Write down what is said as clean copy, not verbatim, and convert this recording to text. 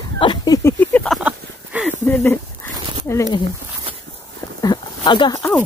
Dali. Dali. Aga, aw.